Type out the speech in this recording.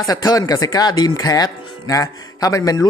Saturn กับ Sega Dreamcast นะ ถ้ามันเป็นรุ่น